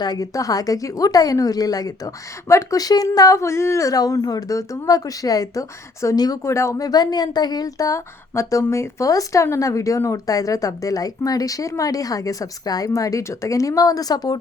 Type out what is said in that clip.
ಆಗಿತ್ತು. ಹಾಗಾಗಿ ಊಟ ಏನೂ ಇರಲಿಲ್ಲ ಆಗಿತ್ತು. ಬಟ್ ಖುಷಿಯಿಂದ ಫುಲ್ ರೌಂಡ್ ಹೊಡೆದು ತುಂಬ ಖುಷಿ ಆಯಿತು. ಸೊ ನೀವು ಕೂಡ ಒಮ್ಮೆ ಬನ್ನಿ ಅಂತ ಹೇಳ್ತಾ, ಮತ್ತೊಮ್ಮೆ ಫಸ್ಟ್ ಟೈಮ್ ನನ್ನ ವಿಡಿಯೋ ನೋಡ್ತಾ ಇದ್ದರೆ ತಪ್ಪದೆ ಲೈಕ್ ಮಾಡಿ, ಶೇರ್ ಮಾಡಿ, ಹಾಗೆ ಸಬ್ಸ್ಕ್ರೈಬ್ ಮಾಡಿ. ಜೊತೆಗೆ ನಿಮ್ಮ ಒಂದು ಸಪೋರ್ಟ್.